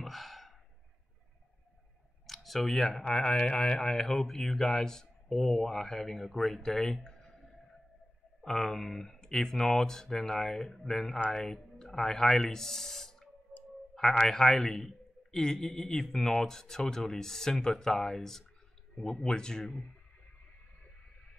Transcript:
So yeah, I hope you guys all are having a great day. If not, then I highly, if not totally sympathize with you.